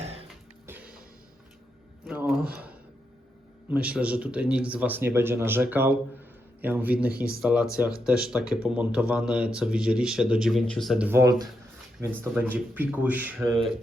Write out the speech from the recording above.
No, myślę, że tutaj nikt z Was nie będzie narzekał. Ja mam w innych instalacjach też takie pomontowane, co widzieliście, do 900 V, więc to będzie pikuś.